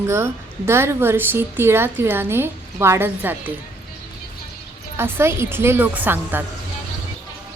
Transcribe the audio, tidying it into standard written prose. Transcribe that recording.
दरवर्षी तिळातिळाने वाढत जाते, असं इथले लोक सांगतात.